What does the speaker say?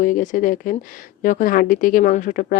হয়ে গেছে। দেখেন যখন হাড্ডি থেকে মাংসটা প্রায়